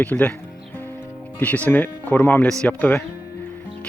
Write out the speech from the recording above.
Şekilde dişisini koruma hamlesi yaptı ve